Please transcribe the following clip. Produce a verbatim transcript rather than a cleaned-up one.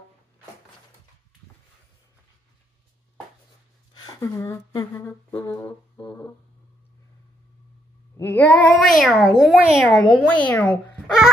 Wow, wow, wow.